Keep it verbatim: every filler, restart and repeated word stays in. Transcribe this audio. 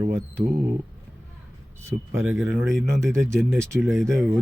ಅರವತ್ತು. ಸೂಪರ್ ಆಗಿರೋ ನೋಡಿ. ಇನ್ನೊಂದಿದೆ, ಜೆನ್ ಎಸ್ಟಿಲೋ ಇದೆ.